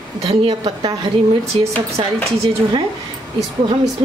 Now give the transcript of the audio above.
धनिया पत्ता, हरी मिर्च, ये सब सारी चीज़ें जो हैं इसको हम इसमें।